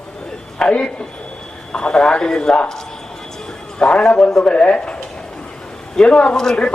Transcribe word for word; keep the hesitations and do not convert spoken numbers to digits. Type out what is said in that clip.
ಆಯಿತು, ಆದ್ರೆ ಆಗಲಿಲ್ಲ. ಕಾರಣ ಬಂಧುಗಳೇ, ಏನೂ ಆಗುದಿಲ್ರಿ.